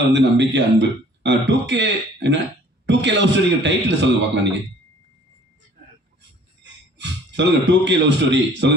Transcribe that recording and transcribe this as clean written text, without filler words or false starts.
வந்து நம்பிக்கை, அன்பு. 2K என்ன, 2K love story. Title சொல்லுங்க பார்க்கலாம். நீங்க சொல்லுங்க, 2K love story சொல்லுங்க.